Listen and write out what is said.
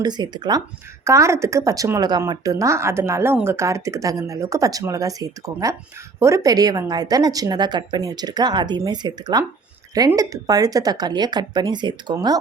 சேர்த்துக்கலாம். காரத்துக்கு பச்சை மிளகா மட்டும்தான், அதனால் உங்கள் காரத்துக்கு தகுந்த அளவுக்கு பச்சை மிளகா சேர்த்துக்கோங்க. ஒரு பெரிய வெங்காயத்தை நான் சின்னதாக கட் பண்ணி வச்சுருக்கேன், அதையுமே சேர்த்துக்கலாம். 2 பழுத்த தக்காளியை கட் பண்ணி சேர்த்துக்கோங்க.